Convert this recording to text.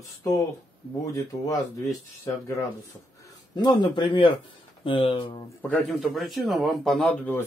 Стол будет у вас 260 градусов. Ну, например, по каким-то причинам вам понадобилось.